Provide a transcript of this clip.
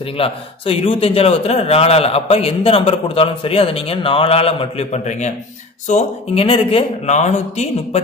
சரிங்களா? ஸோ 25ஆல் வகுத்துனா 4ஆல். அப்போ எந்த நம்பர் கொடுத்தாலும் சரி அதை நீங்கள் 4ஆல் மல்டிப்ளை பண்ணுறீங்க. ஸோ இங்கே என்ன இருக்குது? 434.